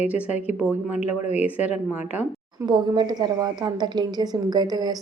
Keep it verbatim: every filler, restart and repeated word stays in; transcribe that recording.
లేచేసరికి భోగి మంటలు కూడా వేసారనమాట. భోగి మంట తర్వాత అంతా క్లీన్ చేసి ముగ్గు అయితే వేస్తాను.